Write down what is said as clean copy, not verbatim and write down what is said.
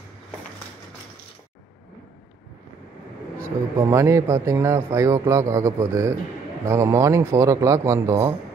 So இப்போ மணி பார்த்தீங்கன்னா 5 o'clock ஆக போகுது. நாங்கள் மார்னிங் 4 o'clock வந்தோம்.